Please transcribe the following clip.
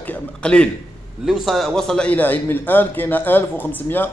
قليل. اللي وصل إلى علمي الآن كاين 1500.